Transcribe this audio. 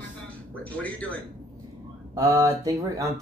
What are you doing? I'm